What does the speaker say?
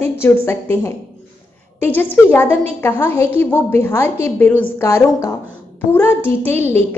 से जुड़ सकते हैं। तेजस्वी यादव ने कहा है कि वो बिहार के बेरोजगारों का पूरा डिटेल लेकर।